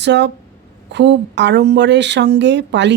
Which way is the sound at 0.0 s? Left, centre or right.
Right.